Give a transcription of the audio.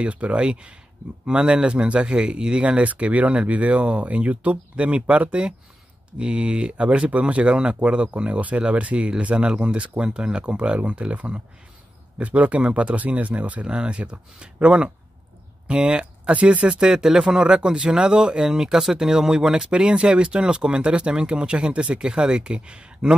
Ellos, pero ahí mándenles mensaje y díganles que vieron el video en YouTube de mi parte y a ver si podemos llegar a un acuerdo con Negocel, a ver si les dan algún descuento en la compra de algún teléfono. Espero que me patrocines, Negocel. Ah, no es cierto. Pero bueno, así es este teléfono reacondicionado. En mi caso he tenido muy buena experiencia. He visto en los comentarios también que mucha gente se queja de que no